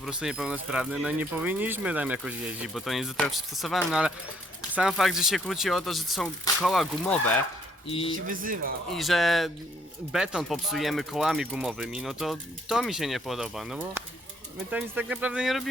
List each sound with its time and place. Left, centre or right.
0.0 s speech: centre
7.9 s speech: centre
8.3 s speech: right
8.9 s speech: centre